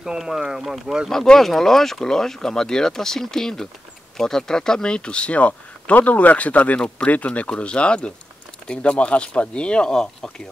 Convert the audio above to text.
Uma gosma. Uma gosma, lógico, lógico. A madeira está sentindo. Falta tratamento, sim, ó. Todo lugar que você está vendo preto necrosado, tem que dar uma raspadinha, ó. Aqui, ó.